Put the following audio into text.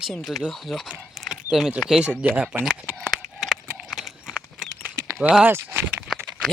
છે ને તો જો જો તો મિત્રો, કહી જ જાય આપણને બસ.